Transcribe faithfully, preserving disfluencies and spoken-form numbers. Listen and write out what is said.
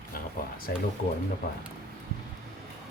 เอาพอใส่โลโก้น้ำนะพอ